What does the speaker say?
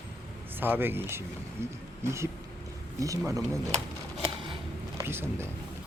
420, 20만 넘는데 비싼데.